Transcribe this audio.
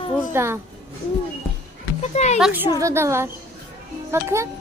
Burada. Bak şurada da var. Bakın.